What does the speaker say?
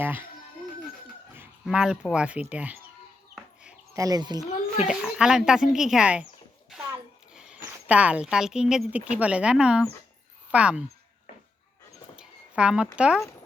মালপোয়া পিঠা, তালের পিঠা। আলাম তাসিন কি খায়? তাল। তাল কি ইংরেজিতে কি বলে জানো? পাম। পাম তো।